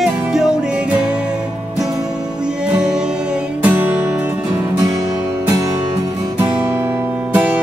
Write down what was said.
ပြုံးနေခဲ့သူရဲ့။